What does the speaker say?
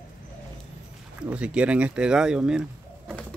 O si quieren este gallo, miren.